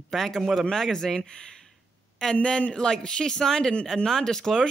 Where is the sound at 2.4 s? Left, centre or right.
Left.